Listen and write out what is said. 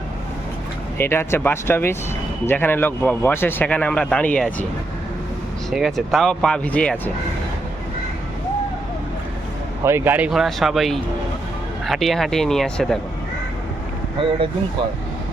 এটা হচ্ছে বাস অফিস, যেখানে লোক বসে, সেখানে আমরা দাঁড়িয়ে আছি, ঠিক আছে? তাও পা ভিজে আছে। ওই গাড়ি ঘোড়া সব ওই হাঁটিয়ে হাঁটিয়ে নিয়ে আসছে, দেখো। ওটা জুম কর।